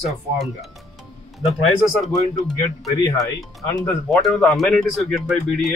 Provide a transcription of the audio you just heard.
Are formed, the prices are going to get very high, and whatever the amenities you get by BDA.